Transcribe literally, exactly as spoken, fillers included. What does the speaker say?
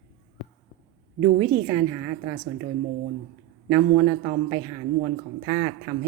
ดูวิธีการหาอัตราส่วนโดยโมล นำมวลอะตอมไปหารมวลของธาตุทำให้